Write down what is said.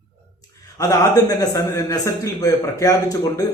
അത് ആദ്യം തന്നെ നെസറ്റിൽ പ്രഖ്യാപിച്ചുകൊണ്ട്